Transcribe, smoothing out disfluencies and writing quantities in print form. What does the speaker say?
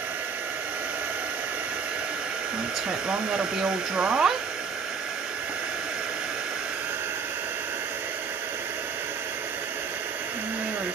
Won't take long, that'll be all dry. Very